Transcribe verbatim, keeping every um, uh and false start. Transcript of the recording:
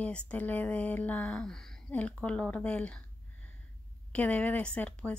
Este le dé la, el color del que debe de ser, pues.